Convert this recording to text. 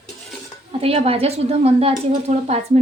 आता या भाज्यासुद्धा मंद आचेवर थोडं 5 मिनिट.